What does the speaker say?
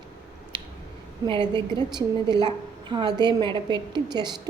మెడ దగ్గర చిన్నది ఇలా అదే మెడ పెట్టి జస్ట్.